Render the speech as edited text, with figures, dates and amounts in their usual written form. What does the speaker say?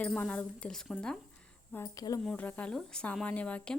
నిర్మాణాల గురించి తెలుసుకుందాం. వాక్యాలు మూడు రకాలు: సామాన్య వాక్యం.